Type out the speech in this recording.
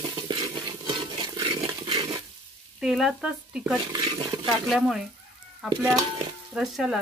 तेलातच तिखट टाकल्यामुळे आपल्या रश्श्याला.